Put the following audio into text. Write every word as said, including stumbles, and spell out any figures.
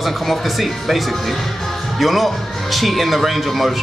Doesn't come off the seat, basically. You're not cheating the range of motion.